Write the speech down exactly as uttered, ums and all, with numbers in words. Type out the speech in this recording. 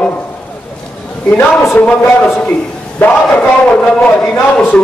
Ina musulman Ghana suke da aka kawo wannan law? Ina musulman?